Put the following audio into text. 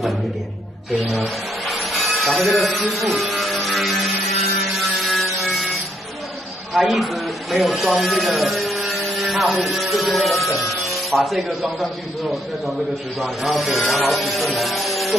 稳一点。所以呢，咱们这个师傅他一直没有装这个踏步，就是为了等把这个装上去之后再装这个瓷砖，然后给量好尺寸来。